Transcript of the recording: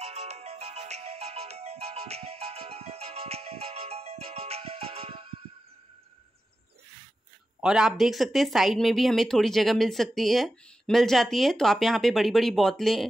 और आप देख सकते हैं साइड में भी हमें थोड़ी जगह मिल जाती है। तो आप यहाँ पे बड़ी-बड़ी बोतलें।